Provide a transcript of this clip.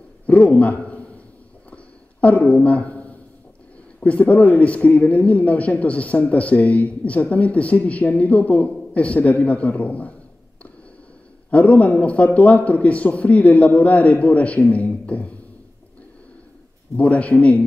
Roma. A Roma. Queste parole le scrive nel 1966, esattamente 16 anni dopo essere arrivato a Roma. A Roma non ho fatto altro che soffrire e lavorare voracemente. Voracemente.